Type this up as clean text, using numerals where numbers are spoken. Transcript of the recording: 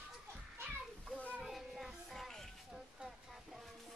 ごめんなさい。